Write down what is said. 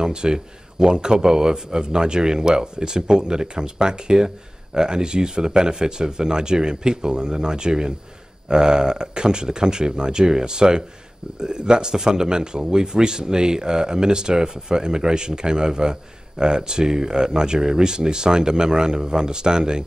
On to one kobo of Nigerian wealth. It's important that it comes back here and is used for the benefit of the Nigerian people and the Nigerian country, the country of Nigeria. So that's the fundamental. We've recently, a minister for immigration came over to Nigeria recently, signed a memorandum of understanding.